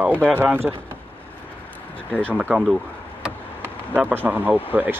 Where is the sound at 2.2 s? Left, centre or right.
Right.